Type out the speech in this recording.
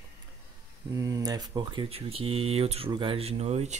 Né, porque eu tive que ir em outros lugares de noite.